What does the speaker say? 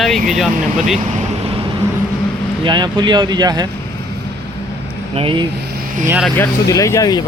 આવી ગઈ છે અમને બધી. એ અહીંયા ફૂલિયા સુધી જાહે ને એ ન્યારા ગેટ સુધી લઈ જાવી છે.